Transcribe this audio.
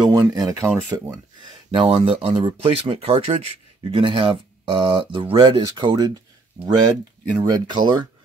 One and a counterfeit one. Now on the replacement cartridge, you're going to have the red is coated red in a red color.